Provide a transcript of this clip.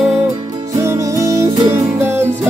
숨이 순간.